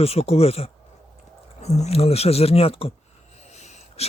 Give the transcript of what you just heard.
Соковита. Лише зернятко.